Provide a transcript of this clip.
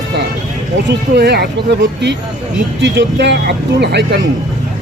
অসুস্থ হয়ে হাসপাতালে ভর্তি মুক্তিযোদ্ধা আব্দুল হাই কানু।